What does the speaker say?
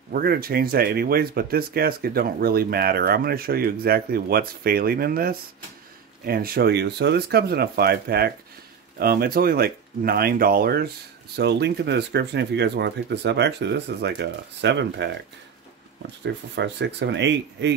We're going to change that anyways, but this gasket don't really matter. I'm going to show you exactly what's failing in this and show you. So this comes in a 5-pack. It's only like $9. So link in the description if you guys want to pick this up. Actually, this is like a 7-pack. 1, 2, 3, 4, 5, 6, 7, 8.